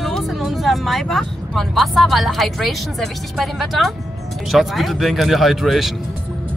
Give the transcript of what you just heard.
Los in unserem Maybach. Man Wasser, weil Hydration sehr wichtig bei dem Wetter. Schatz, bitte denk an die Hydration.